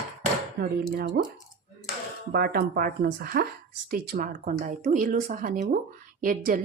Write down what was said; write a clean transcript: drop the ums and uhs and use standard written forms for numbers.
ನೋಡಿ, ಇಲ್ಲಿ ನಾವು ಬಾಟಮ್ ಪಾರ್ಟ್ನು ಸಹ ಸ್ಟಿಚ್ ಮಾಡ್ಕೊಂಡಾಯಿತು. ಇಲ್ಲೂ ಸಹ ನೀವು ಎಡ್ಜಲ್ಲಿ.